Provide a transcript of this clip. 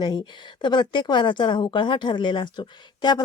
नाही. तर प्रत्येक वाराचा राहुकाळ हा ठरलेला असतो. त्या.